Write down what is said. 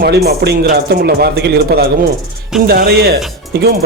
அலிம் அப்படிங்கிற அர்த்தமுள்ள வார்த்தைகள் இருப்பதாகவும் இந்த அறையை மிகவும்